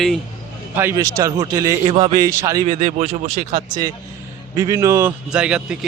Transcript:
এই 5 স্টার হোটেলে এভাবেই সারি বেঁধে বসে বসে খাচ্ছে বিভিন্ন জায়গা থেকে।